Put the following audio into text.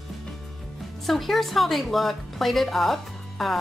So here's how they look plated up.